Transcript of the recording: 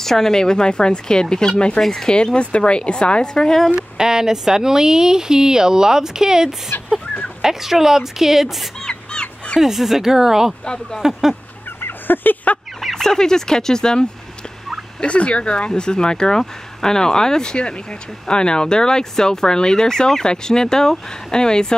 Trying to mate with my friend's kid because my friend's kid was the right size for him. And suddenly he loves kids. Extra loves kids. This is a girl. Yeah. Sophie just catches them. This is your girl. This is my girl. I know. She let me catch her. I know. They're like so friendly. They're so affectionate though. Anyway, so.